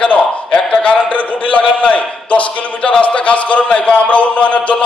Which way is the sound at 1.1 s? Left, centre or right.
Left.